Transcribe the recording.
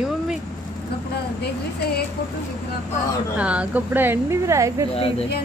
Mummy. कपड़ा देख ली से एक फोटो कितना। हाँ, कपड़ा एंड नहीं रहा करती।